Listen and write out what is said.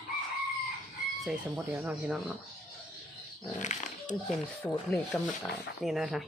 ใส่สมุดเดียวเนาะพี่น้องเนาะ มันเป็นสูตรเลขกำลังนี่นะคะ